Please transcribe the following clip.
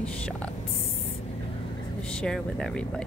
Shots to share with everybody.